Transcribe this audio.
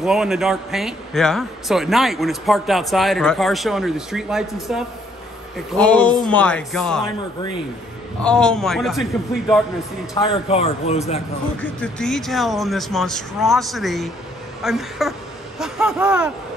Glow-in-the-dark paint. Yeah. So at night, when it's parked outside at a car show under the street lights and stuff, it glows. Oh my like God. Slimer green. Oh my God. When it's in complete darkness, the entire car glows that color. Look at the detail on this monstrosity. I've never.